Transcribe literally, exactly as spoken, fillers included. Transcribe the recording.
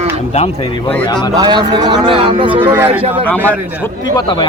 আমি দাম চাইনি বড় ভাই, আমার আমার সত্যি কথা ভাই।